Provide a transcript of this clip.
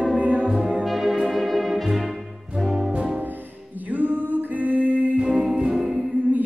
Me of you. You came.